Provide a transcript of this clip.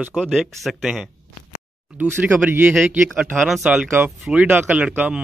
उसको देख सकते हैं। दूसरी खबर ये है कि एक 18 साल का फ्लोरिडा का लड़का।